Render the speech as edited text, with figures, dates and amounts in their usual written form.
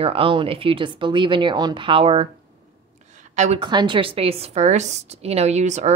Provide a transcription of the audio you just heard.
Your own, if you just believe in your own power. I would cleanse your space first, use